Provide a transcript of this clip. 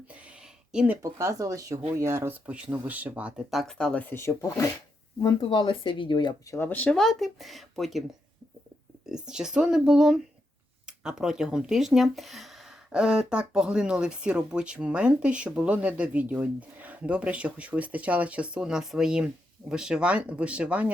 І не показувала, з чого я розпочну вишивати. Так сталося, що поки монтувалося відео, я почала вишивати, потім часу не було, а протягом тижня так поглинули всі робочі моменти, що було не до відео. Добре, що хоч вистачало часу на свої вишивання.